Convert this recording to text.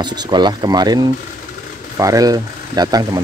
Masuk sekolah kemarin Farel datang teman.